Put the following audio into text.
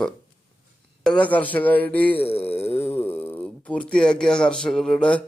കേരള കർഷക ID പൂർത്തിയാക്കിയ കർഷകരുടെ.